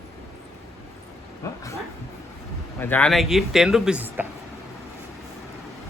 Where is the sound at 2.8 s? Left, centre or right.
Centre.